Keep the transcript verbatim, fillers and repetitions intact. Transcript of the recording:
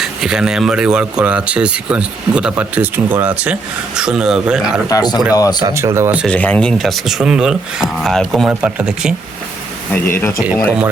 এখানে embroidery work করা আছে, সিকোয়েন্স গোটাপাট্টি স্টোন করা আছে সুন্দরভাবে। আর উপরে টার্সেল দেওয়া আছে। টার্সেল দেওয়া আছে, যে হ্যাঙ্গিং টার্সেল সুন্দর। আর কোমরের পাটটা দেখি। এই যে এটা হচ্ছে কোমরে। এই কোমরে।